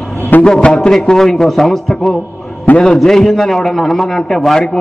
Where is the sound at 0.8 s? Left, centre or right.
Centre.